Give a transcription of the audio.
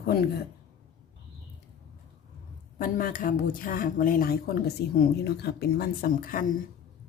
คนก็ วันมาฆบูชาหลายๆ คนก็สิฮู้อยู่เนาะค่ะ เป็นวันสำคัญ